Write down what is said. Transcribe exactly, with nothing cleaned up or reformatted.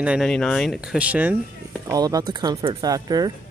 nine ninety-nine cushion, all about the comfort factor.